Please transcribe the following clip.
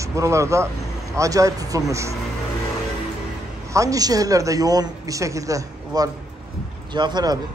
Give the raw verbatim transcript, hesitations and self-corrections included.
Buralarda acayip tutulmuş. Hangi şehirlerde yoğun bir şekilde var Cafer abi?